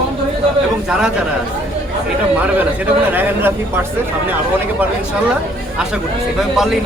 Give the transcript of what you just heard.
এবং যারা যারা আছে, এটা মার্ভেলাস। এটা মনে হয় রায়হান রাফি পারছে, সামনে আরো অনেকে পারবে ইনশাল্লাহ, আশা করতেছি। এভাবে পারলেই।